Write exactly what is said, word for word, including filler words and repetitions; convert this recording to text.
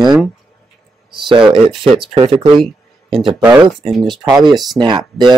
In, so it fits perfectly into both, and there's probably a snap.